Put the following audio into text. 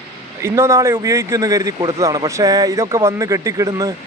ഇന്നോ നാളെ ഉപയോഗിക്കുമെന്ന് കരുതി കൊടുത്തതാണ്. പക്ഷേ ഇതൊക്കെ വന്ന് കെട്ടിക്കിടന്ന്.